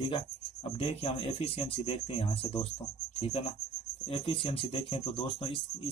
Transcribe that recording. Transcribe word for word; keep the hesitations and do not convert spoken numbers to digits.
ठीक है। अब देखिए हम एफिशिएंसी देखते हैं यहाँ से दोस्तों, ठीक है ना। एफिशिएंसी देखें तो दोस्तों इस, इस।